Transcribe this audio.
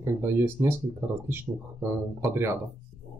Когда есть несколько различных подрядов.